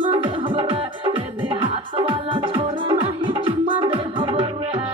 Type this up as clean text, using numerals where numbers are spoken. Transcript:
दे हबरे रे, देहात वाला छोरा नहीं चुम्मा दे हबरे।